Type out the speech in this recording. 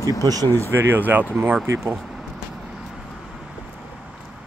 Keep pushing these videos out to more people.